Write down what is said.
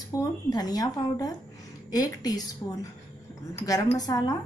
Spoon धनिया powder, 1 teaspoon गरम मसाला।